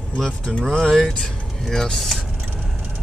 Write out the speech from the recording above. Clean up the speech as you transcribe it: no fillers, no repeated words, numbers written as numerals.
Left and right, yes.